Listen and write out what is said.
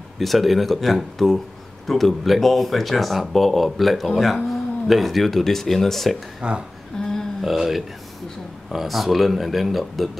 Beside the anus got two black ball patches. Ball or black or what. That is due to this anal sac. Swollen, and then the